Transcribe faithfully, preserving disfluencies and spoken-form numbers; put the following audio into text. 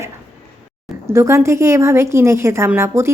দোকান থেকে এভাবে কিনে খেতাম না। প্রতি।